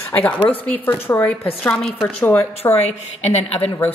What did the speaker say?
I got roast beef for Troy, pastrami for Troy, and then oven roast.